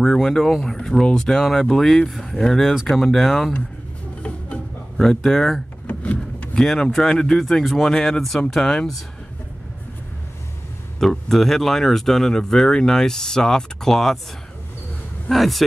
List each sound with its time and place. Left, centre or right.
0.0 s speech: centre
4.9 s speech: centre
6.6 s speech: centre
11.0 s speech: centre
15.2 s speech: centre